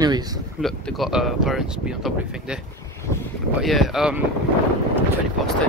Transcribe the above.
Anyways, look, they got a Clarence BMW thing there. But yeah, 20 past 10.